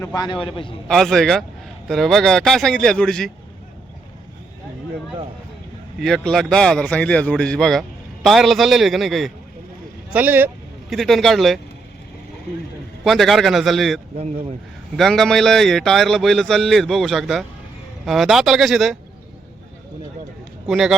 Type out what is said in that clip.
पाण्यावाले पैसे. असं आहे का? तर बघा, काय सांगितली या जोडीची? 1,10,000 सांगितली या जोडीची. बघा, टायरला चाललेले आहे का नाही काही? चाललेले आहेत. किती टन काढलंय? कोणत्या कारखान्याला चाललेले आहेत? गंगामाईला. हे टायरला बैल चाललेले आहेत, बघू शकता. दाताला कसे आहेत? कुण्या?